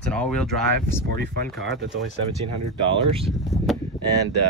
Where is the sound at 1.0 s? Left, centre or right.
Right.